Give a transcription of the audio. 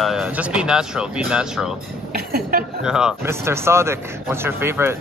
Yeah. Just be natural. Be natural. Yeah. Mr. Sadiq, what's your favorite?